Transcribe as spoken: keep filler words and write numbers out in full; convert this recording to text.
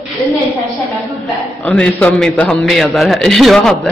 Nej, så här källargubbe. Och ni som inte hann med där, jag hade.